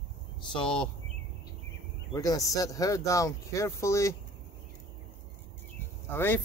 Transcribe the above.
So we're gonna set her down carefully away.